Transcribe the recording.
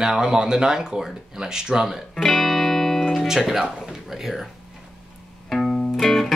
Now I'm on the 9 chord and I strum it. Check it out right here.